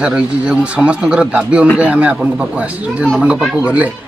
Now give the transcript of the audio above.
ରହିଛି ଯେଉଁ ସମସ୍ତଙ୍କର ଦାବି ଅନୁଯାୟୀ ଆମେ ଆପଣଙ୍କ ପାଖକୁ ଆସିଛୁ ଯେ ନନାଙ୍କ ପାଖକୁ ଗଲେ।